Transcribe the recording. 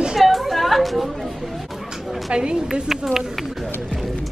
I think this is the one.